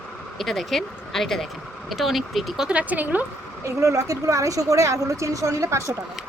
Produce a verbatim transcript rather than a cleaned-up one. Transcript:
এটা দেখেন আর এটা দেখেন, এটা অনেক প্রিটি। কত রাখছেন এগুলো? এগুলো লকেটগুলো আড়াইশো করে, আর হলো চেন সহ নিলে পাঁচশো টাকা।